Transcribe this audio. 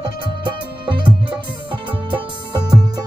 (no speech)